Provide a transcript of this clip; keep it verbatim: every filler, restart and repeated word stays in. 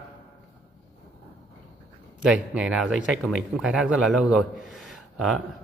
Đây, ngày nào danh sách của mình cũng khai thác rất là lâu rồi. Đó.